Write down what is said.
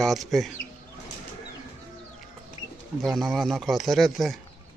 हाथ पे दाना वाना खाता रहता है।